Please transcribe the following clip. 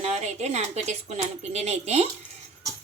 Hour అయితే నానపెట్టేసుకున్నాను పిండిని అయితే.